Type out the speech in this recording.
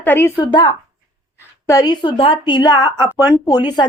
तरी सुद्धा तिला आपण पोलिसांच्या.